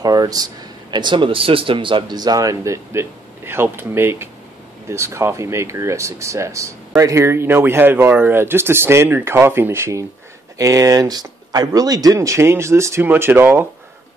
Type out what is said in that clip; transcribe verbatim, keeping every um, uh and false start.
Parts and some of the systems I've designed that, that helped make this coffee maker a success. Right here, you know, we have our uh, just a standard coffee machine, and I really didn't change this too much at all.